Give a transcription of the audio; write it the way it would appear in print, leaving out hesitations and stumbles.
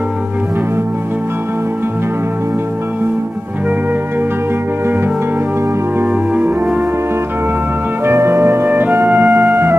(no speech)